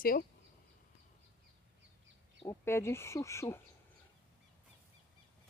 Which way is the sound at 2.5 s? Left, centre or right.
Centre.